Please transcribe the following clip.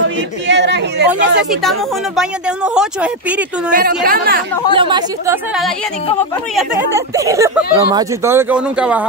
Vi piedras y de Hoy necesitamos unos baños de unos 8 espíritus, no Pero cama, lo más chistoso era la Jenny, cómo corría de este estilo. Lo más chistoso es que vos nunca bajaste.